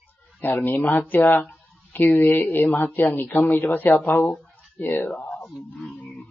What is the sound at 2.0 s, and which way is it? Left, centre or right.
Speech, left.